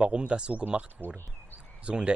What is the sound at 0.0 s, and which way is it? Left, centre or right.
Speech, right.